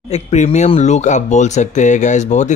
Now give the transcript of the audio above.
एक premium look आप बोल सकते हैं गाइस, बहुत ही।